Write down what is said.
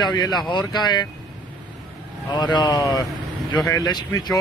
ये लाहौर का है और जो है लक्ष्मी चौक।